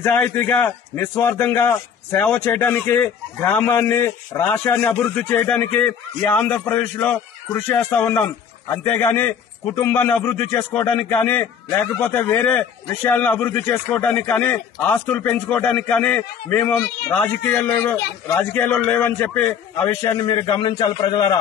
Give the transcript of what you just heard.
నిజాయితీగా నిస్వార్థంగా సేవ చేయడానికి, గ్రామాన్ని రాష్ట్రాన్ని అభివృద్ధి చేయడానికి ఈ ఆంధ్రప్రదేశ్ లో కృషి చేస్తా ఉన్నాం. అంతేగాని కుటుంబాన్ని అభివృద్ధి చేసుకోవడానికి కానీ, లేకపోతే వేరే విషయాలను అభివృద్ధి చేసుకోవడానికి కానీ, ఆస్తులు పెంచుకోవడానికి కానీ మేము రాజకీయాల్లో లేవని చెప్పి ఆ విషయాన్ని మీరు గమనించాలి ప్రజలారా.